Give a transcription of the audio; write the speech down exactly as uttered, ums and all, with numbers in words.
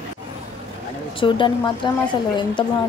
చూడ్డానికి మాత్రం అసలు ఎంత బాగుంది.